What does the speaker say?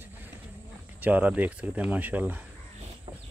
चारा देख सकते हैं माशाल्लाह।